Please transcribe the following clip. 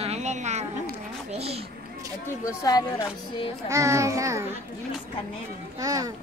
Aty voasary eo ramose. Io misy cannelle.